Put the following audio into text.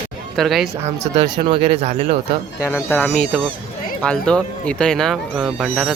तर गाईज, आमचं दर्शन वगैरे झालेलं होतं. त्यानंतर आम्ही इथं आलतो. इथं आहे ना भंडारा.